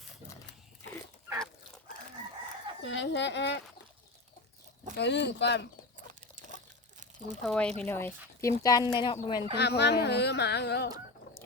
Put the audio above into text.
เอ๊ะเอ๊ะเอ๊ะ ไปก่อน พิมพ์โทยพี่หน่อยพิมพ์จันได้เนาะบ่แม่นพิมพ์โทย มาเออมาเออ